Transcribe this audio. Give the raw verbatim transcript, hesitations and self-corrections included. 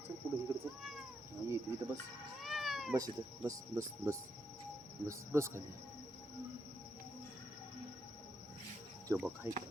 चल पुढे इकडे चल. हा, ये इथे, इथं बस, बस इथं बस, बस बस बस बस खाली. तो बघ, हाय का?